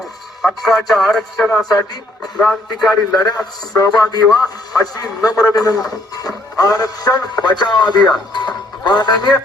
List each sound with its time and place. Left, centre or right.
0.4 s speech: centre
1.6 s a man's voice: left
8.3 s music: left